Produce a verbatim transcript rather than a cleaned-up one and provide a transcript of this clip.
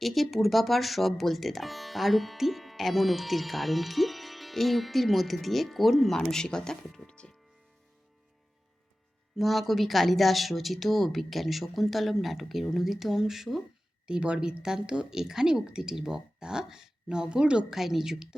একে পূর্বাপর সব বলতে দাও। কার উক্তি? এমন উক্তির কারণ কি? এই উক্তির মধ্যে দিয়ে কোন মানসিকতা ফুটে উঠেছে? মহাকবি কালিদাস রচিত অভিজ্ঞান শকুন্তলম নাটকের অনুদিত অংশ দেবর বৃত্তান্ত। এখানে উক্তিটির বক্তা নগর রক্ষায় নিযুক্ত।